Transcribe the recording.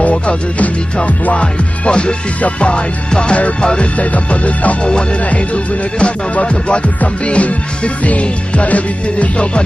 Causes him become blind. Farther seek to find the higher power to save them from this hellhole. One in the angels when it comes about to block the sunbeam. It seems that everything is so.